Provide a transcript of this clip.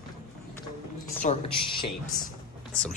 Circle shapes. Some